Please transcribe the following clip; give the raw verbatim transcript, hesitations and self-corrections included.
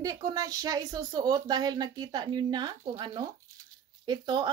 Hindi ko na siya isusuot dahil nakita niyo na kung ano. Ito.